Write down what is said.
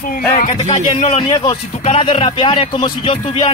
Que te calles, no lo niego. Si tu cara de rapear es como si yo estuviera.